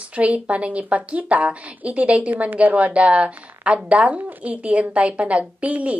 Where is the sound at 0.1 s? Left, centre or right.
Right.